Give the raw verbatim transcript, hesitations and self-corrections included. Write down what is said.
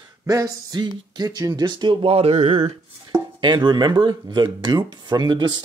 Messy kitchen distilled water. And remember the goop from the distilled.